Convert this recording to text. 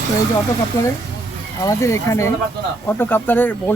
তো এই যে অটো কাপলারের, আমাদের এখানে অটো কাপলারের।